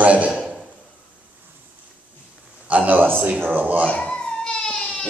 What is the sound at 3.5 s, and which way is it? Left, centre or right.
Speech, right.